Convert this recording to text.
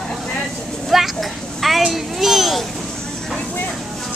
Rock Ali.